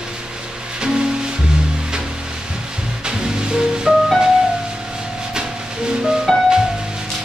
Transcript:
(no speech)